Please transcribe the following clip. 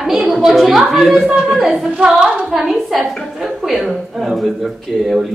Amigo, continua fazendo o que você tá fazendo. Você tá ó no caminho certo, fica tranquilo. Não, mas não é porque é.